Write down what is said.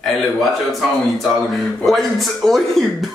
Hey, look, watch your tone when you talking to me, boy. What are you doing?